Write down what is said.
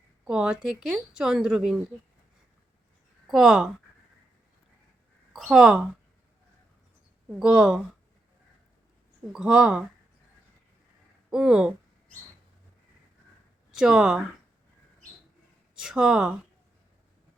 ক থেকে চন্দ্রবিন্দু। ক, খ, গ, ঘ, ঙ, চ, ছ।